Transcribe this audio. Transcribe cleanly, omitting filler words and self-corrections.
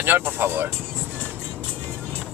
Español, por favor.